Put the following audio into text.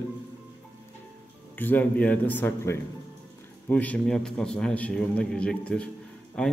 Güzel bir yerde saklayın. Bu işlemi yaptıktan sonra her şey yoluna girecektir. Aynı